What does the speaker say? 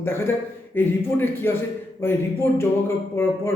দেখা যাক এই রিপোর্টে কী আসে বা এই রিপোর্ট জমা করার পর।